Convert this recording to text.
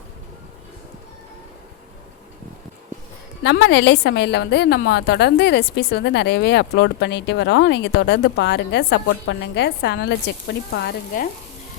நம்ம நெல்லை சமையலில் வந்து நம்ம தொடர்ந்து ரெசிபிஸ் வந்து நிறையவே அப்லோட் பண்ணிகிட்டே வரோம். நீங்கள் தொடர்ந்து பாருங்கள், சப்போர்ட் பண்ணுங்கள், சேனலை செக் பண்ணி பாருங்கள்.